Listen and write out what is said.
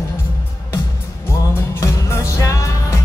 我们坠落下。